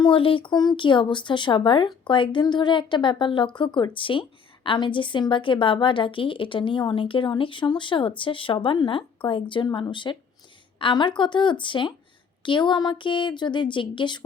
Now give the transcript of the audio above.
আলাইকুম, কি অবস্থা সবার? কয়েকদিন ধরে একটা ব্যাপার লক্ষ্য করছি, আমি যে সিম্বাকে বাবা ডাকি এটা নিয়ে অনেকের অনেক সমস্যা হচ্ছে, সবার না, কয়েকজন মানুষের। আমার কথা হচ্ছে, কেউ আমাকে যদি জিজ্ঞেস